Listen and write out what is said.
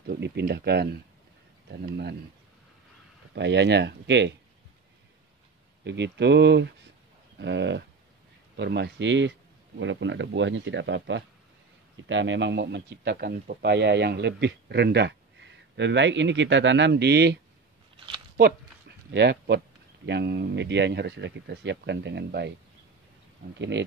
Untuk dipindahkan tanaman pepayanya. Oke, begitu formasi, walaupun ada buahnya tidak apa-apa. Kita memang mau menciptakan pepaya yang lebih rendah. Lebih baik ini kita tanam di pot ya, pot yang medianya harus sudah kita siapkan dengan baik. Mungkin.